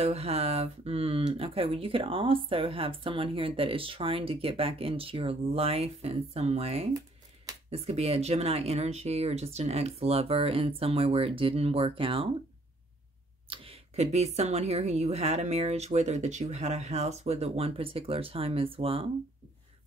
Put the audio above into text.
Have, okay, well, you could also have someone here that is trying to get back into your life in some way. This could be a Gemini energy or just an ex-lover in some way where it didn't work out. Could be someone here who you had a marriage with or that you had a house with at one particular time as well.